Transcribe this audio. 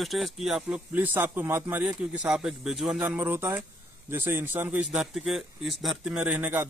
कि आप लोग प्लीज सांप को मत मारिए, क्योंकि सांप एक बेजुबान जानवर होता है। जैसे इंसान को इस धरती में रहने का।